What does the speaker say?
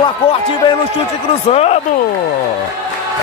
Corte, vem no chute cruzado.